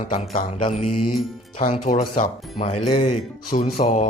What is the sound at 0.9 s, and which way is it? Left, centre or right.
Music, left.